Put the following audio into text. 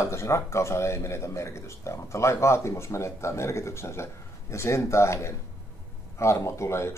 Se rakkaus ei menetä merkitystä, mutta lain vaatimus menettää merkityksensä ja sen tähden armo tulee.